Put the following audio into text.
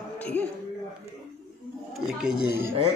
ठीक है, ये KJ।